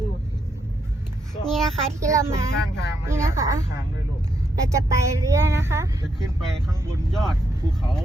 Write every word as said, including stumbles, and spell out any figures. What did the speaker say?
นี่นะคะที่เรามา ข้างทางมา นี่นะคะ ข้างทางด้วยลูก เราจะไปเรื่อยนะคะ จะขึ้นไปข้างบนยอดภูเขา